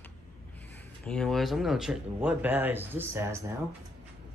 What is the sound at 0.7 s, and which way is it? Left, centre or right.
Speech, centre.